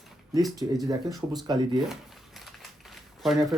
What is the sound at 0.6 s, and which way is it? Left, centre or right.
Speech, centre.